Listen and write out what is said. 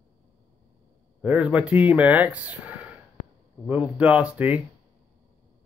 There's my T-Maxx. A little dusty.